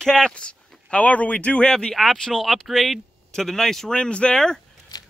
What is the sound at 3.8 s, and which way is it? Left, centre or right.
Speech, left.